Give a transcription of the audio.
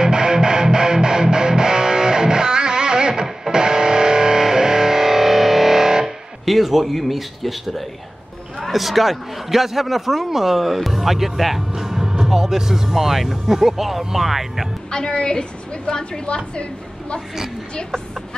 Here's what you missed yesterday. Hey, Scott, you guys have enough room? I get that. All this is mine. All mine. I know we've gone through lots of dips.